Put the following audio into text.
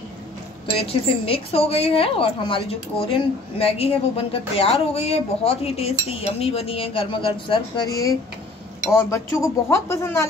तो ये अच्छे से मिक्स हो गई है और हमारी जो कोरियन मैगी है वो बनकर तैयार हो गई है। बहुत ही टेस्टी यम्मी बनी है। गर्मा गर्म सर्व करिए और बच्चों को बहुत पसंद आने।